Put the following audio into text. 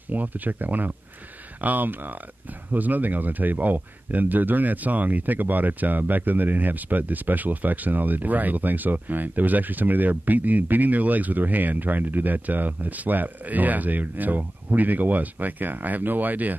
We'll have to check that one out. There was another thing I was going to tell you about. Oh, and during that song, you think about it, back then they didn't have the special effects and all the different little things, so there was actually somebody there beating their legs with their hand trying to do that slap noise. So who do you think it was? Like, I have no idea.